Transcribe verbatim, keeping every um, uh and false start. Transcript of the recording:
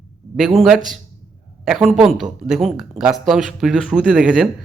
বেগুন গাছ এখন পর্যন্ত দেখুন, গাছ তো আমি ভিডিও শুরুতে দেখেছেন।